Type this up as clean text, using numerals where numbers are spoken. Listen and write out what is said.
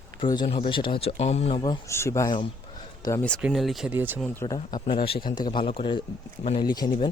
প্রয়োজন হবে, সেটা হচ্ছে ওম নমঃ শিবায় ওম। তো আমি স্ক্রিনে লিখে দিয়েছি মন্ত্রটা, আপনারা সেখান থেকে ভালো করে মানে লিখে নেবেন।